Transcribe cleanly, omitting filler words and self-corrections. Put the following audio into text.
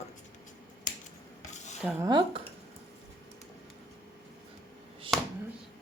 Так. Щас.